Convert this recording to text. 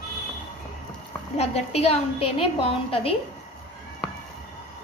ఇలా గట్టిగా ఉంటేనే బాగుంటుంది.